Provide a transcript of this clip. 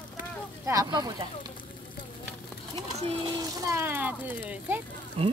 자, 아빠 보자. 김치 하나, 둘, 셋.